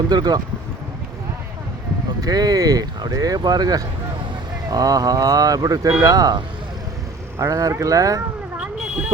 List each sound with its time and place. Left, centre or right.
0.1 s speech: right
2.2 s speech: right
8.6 s a sound: centre